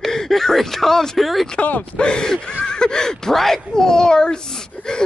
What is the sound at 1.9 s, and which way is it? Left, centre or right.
Speech, left.